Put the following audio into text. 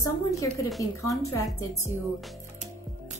Someone here could have been contracted to